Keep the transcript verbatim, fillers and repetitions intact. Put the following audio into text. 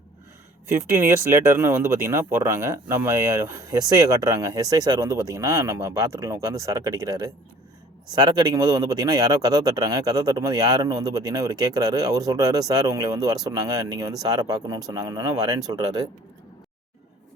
Fifteen years லேட்டர்னு வந்து பார்த்திங்கன்னா போடுறாங்க. நம்ம எஸ்ஐயை காட்டுறாங்க. எஸ்ஐ சார் வந்து பார்த்திங்கன்னா நம்ம பாத்ரூமில் உட்காந்து சரக்கு அடிக்கிறாரு. சரக்கு அடிக்கும் போது வந்து பார்த்திங்கன்னா யாரோ கதவை தட்டுறாங்க. கதவை தட்டும்போது யாருன்னு வந்து பார்த்திங்கன்னா இவர் கேட்குறாரு. அவர் சொல்கிறாரு, சார் உங்களை வந்து வர சொன்னாங்க, நீங்கள் வந்து சாரை பார்க்கணுன்னு சொன்னாங்கன்னா வரேன்னு சொல்கிறாரு.